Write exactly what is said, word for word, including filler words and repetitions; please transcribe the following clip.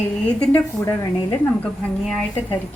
ഏതിന്റെ കൂടെ വേണേലും നമുക്ക് ഭംഗിയായിട്ട് ധരിക്കാം.